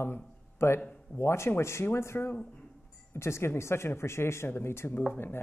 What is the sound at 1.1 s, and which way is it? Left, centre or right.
Speech, left.